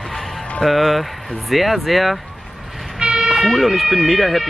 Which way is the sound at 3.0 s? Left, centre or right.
Right.